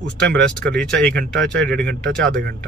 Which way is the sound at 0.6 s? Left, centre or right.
Centre.